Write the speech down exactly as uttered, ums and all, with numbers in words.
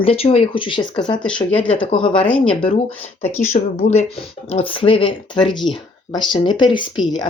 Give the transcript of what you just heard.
Для чого я хочу ще сказати, що я для такого варення беру такі, щоб були от сливи тверді. Бачите, не переспілі, а